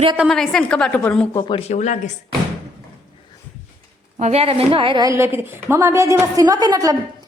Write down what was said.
તમારે છે ને કબાટ ઉપર મૂકવો પડશે એવું લાગે છે. વ્યારે બેન જો હારો હાલ લોહી પીધી. મમ્મા 2 દિવસથી નહોતી ને એટલે.